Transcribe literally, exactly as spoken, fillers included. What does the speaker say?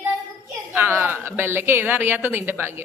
ആ, ബെല്ലയ്ക്ക് ഏതാ അറിയാത്ത നിന്റെ ഭാഗ്യം.